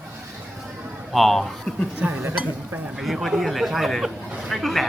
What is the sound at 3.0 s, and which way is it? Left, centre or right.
Speech, centre.